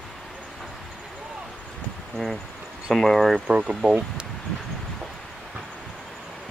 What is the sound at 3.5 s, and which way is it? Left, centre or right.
Speech, right.